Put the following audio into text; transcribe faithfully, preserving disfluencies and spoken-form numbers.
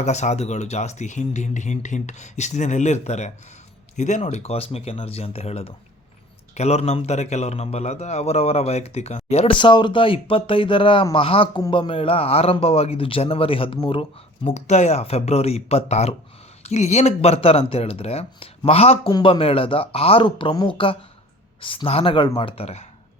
ಆಗ ಸಾಧುಗಳು ಜಾಸ್ತಿ ಹಿಂಡ್ ಹಿಂಡ್ ಹಿಂಟ್ ಹಿಂಟ್ ಇಷ್ಟು ದಿನ ಎಲ್ಲಿರ್ತಾರೆ? ಇದೇ ನೋಡಿ ಕಾಸ್ಮಿಕ್ ಎನರ್ಜಿ ಅಂತ ಹೇಳೋದು. ಕೆಲವ್ರು ನಂಬ್ತಾರೆ, ಕೆಲವ್ರು ನಂಬಲ್ಲ, ಅದು ಅವರವರ ವೈಯಕ್ತಿಕ. ಎರಡು ಸಾವಿರದ ಇಪ್ಪತ್ತೈದರ ಮಹಾಕುಂಭಮೇಳ ಆರಂಭವಾಗಿದ್ದು ಜನವರಿ ಹದಿಮೂರು, ಮುಕ್ತಾಯ ಫೆಬ್ರವರಿ ಇಪ್ಪತ್ತಾರು. ಇಲ್ಲಿ ಏನಕ್ಕೆ ಬರ್ತಾರೆ ಅಂತ ಹೇಳಿದ್ರೆ, ಮಹಾಕುಂಭಮೇಳದ ಆರು ಪ್ರಮುಖ ಸ್ನಾನಗಳು ಮಾಡ್ತಾರೆ.